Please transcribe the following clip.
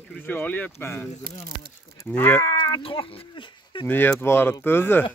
Крючок olyapman. Niyat bor edi o'zi.